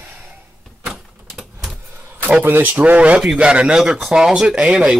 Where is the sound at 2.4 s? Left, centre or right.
Right.